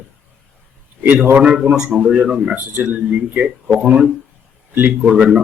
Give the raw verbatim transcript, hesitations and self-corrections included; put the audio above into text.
এই ধরনের কোনো সন্দেহজনক মেসেজের লিঙ্কে কখনোই ক্লিক করবেন না।